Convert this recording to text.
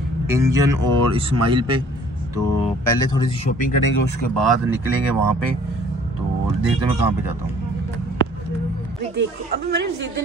Engine और इस्माइल पे। तो पहले थोड़ी सी शॉपिंग करेंगे, उसके बाद निकलेंगे वहाँ पे। तो देखते हैं मैं कहाँ पे जाता हूँ। अभी देखो, अभी मैंने।